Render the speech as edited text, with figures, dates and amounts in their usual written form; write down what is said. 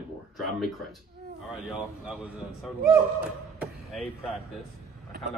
Anymore. Driving me crazy. All right, y'all. That was certainly a practice. I kind of